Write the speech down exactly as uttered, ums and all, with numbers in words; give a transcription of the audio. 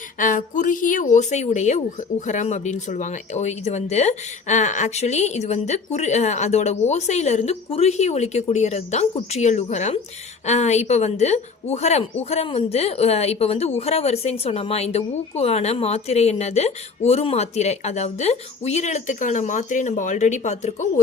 குறுகிய ஓசை உடைய உக உகரம் அப்படின்னு சொல்லுவாங்க. இது வந்து ஆக்சுவலி இது வந்து குறு அதோட ஓசையிலிருந்து குறுகி ஒலிக்கக்கூடியது தான் குற்றியல் உகரம். இப்போ வந்து உகரம் உகரம் வந்து இப்போ வந்து உகர வரிசைன்னு சொன்னோமா, இந்த ஊக்குவான மாத்திரை என்னது? ஒரு மாத்திரை. அதாவது உயிரெழுத்துக்கான மாத்திரை நம்ம ஆல்ரெடி பார்த்துருக்கோம்.